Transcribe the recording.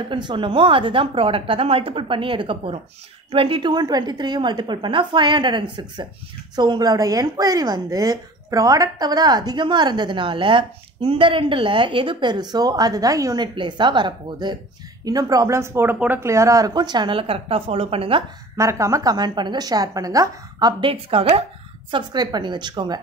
இருக்குன்னு சொன்னோமோ அதுதான் ப்ராடக்ட். அதை மல்டிபிள் பண்ணி எடுக்க போகிறோம். 22 and 23யும் மல்டிபிள் பண்ணால் 506. ஸோ உங்களோட என்கொயரி வந்து ப்ராடக்டை விட அதிகமாக இருந்ததுனால இந்த ரெண்டில் எது பெருசோ அதுதான் யூனிட் பிளேஸாக வரப்போகுது. இன்னும் ப்ராப்ளம்ஸ் போட போட கிளியராக இருக்கும். சேனலை கரெக்டாக ஃபாலோ பண்ணுங்கள். மறக்காமல் கமெண்ட் பண்ணுங்கள், ஷேர் பண்ணுங்கள். அப்டேட்ஸ்க்காக சப்ஸ்கிரைப் பண்ணி வச்சுக்கோங்க.